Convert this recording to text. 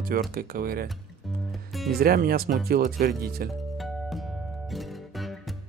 Отверткой ковырять. Не зря меня смутил отвердитель.